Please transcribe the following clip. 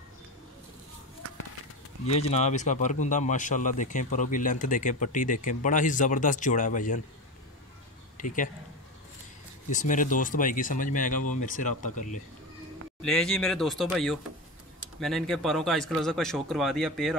ये जनाब इसका पर कुंदा माशाल्लाह देखें, परों की लेंथ देखें, पट्टी देखें, बड़ा ही ज़बरदस्त जोड़ा है भाईजान। ठीक है, इस मेरे दोस्त भाई की समझ में आएगा वो मेरे से राब्ता कर ले। ले जी मेरे दोस्तों भाइयों, मैंने इनके परों का आइस क्लोजअप का शौक करवा दिया। पेयर।